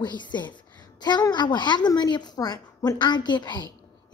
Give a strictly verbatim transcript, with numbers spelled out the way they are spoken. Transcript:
What he says. Tell him I will have the money up front when I get paid.